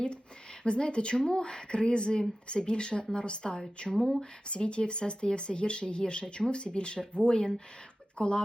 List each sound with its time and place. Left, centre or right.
0.6 s speech: left